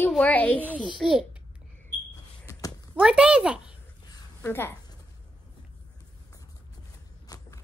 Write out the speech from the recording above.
Were a sheep. What is it? Okay.